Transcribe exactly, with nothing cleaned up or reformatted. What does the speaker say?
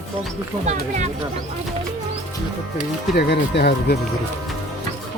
પગ દુખવા માંડે છે વધારે. ઉતર્યા કરે તે સારું છે બધું.